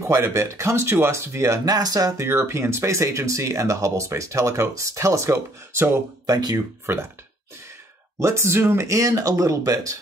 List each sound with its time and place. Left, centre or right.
0.0 s speech: right
1.7 s speech: right
2.1 s speech: right
6.2 s speech: right
6.9 s speech: right
8.2 s speech: right
8.8 s speech: right